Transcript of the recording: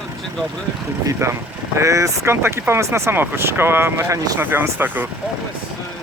Dzień dobry. Witam. Skąd taki pomysł na samochód? Szkoła mechaniczna w Białymstoku. Pomysł.